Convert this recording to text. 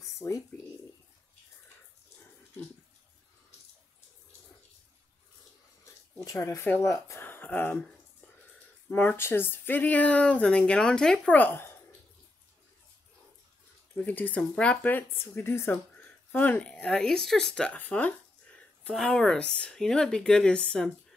Sleepy. We'll try to fill up March's videos and then get on to April. We could do some Wrappits. We could do some fun Easter stuff, huh? Flowers. You know what'd be good is some